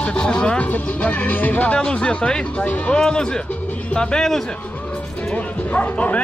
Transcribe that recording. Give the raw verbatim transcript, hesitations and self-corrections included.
Se precisar. Cadê a Luzia? Tá aí? Tá aí. Ô, Luzia. Tá bem, Luzia? Tô bem.